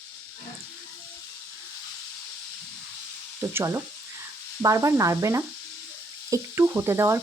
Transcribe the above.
তো চলো, বারবার নাড়বে না, একটু হতে দেওয়ার।